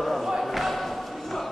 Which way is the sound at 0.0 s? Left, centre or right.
Centre.